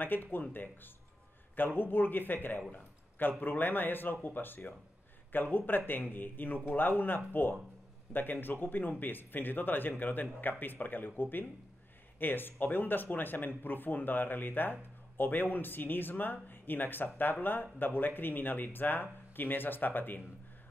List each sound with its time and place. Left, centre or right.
0.0 s speech: left
1.8 s speech: left